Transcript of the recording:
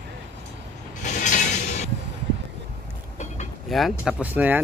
Yan, tapos na yan.